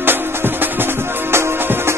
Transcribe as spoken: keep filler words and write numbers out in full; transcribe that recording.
(no speech)